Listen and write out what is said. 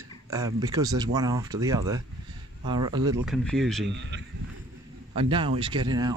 because there's one after the other, are a little confusing. And now it's getting out.